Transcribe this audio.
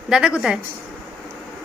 দাদা কোথায়?